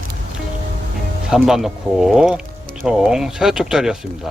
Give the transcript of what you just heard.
3반 넣고 총 3쪽짜리였습니다.